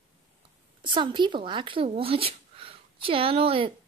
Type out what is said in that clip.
Some people actually watch channel. It.